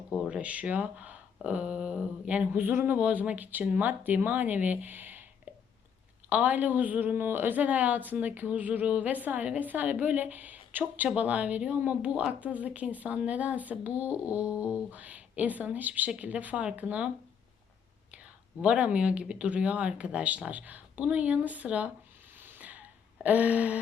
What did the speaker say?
Uğraşıyor. Yani huzurunu bozmak için maddi, manevi, aile huzurunu, özel hayatındaki huzuru vesaire vesaire böyle çok çabalar veriyor ama bu aklınızdaki insan nedense bu insanın hiçbir şekilde farkına varamıyor gibi duruyor arkadaşlar. Bunun yanı sıra